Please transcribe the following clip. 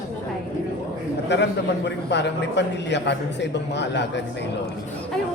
Buhay. At naramdaman mo rin parang may pamilya ka dun sa ibang mga alaga ni Nailoni. Ay,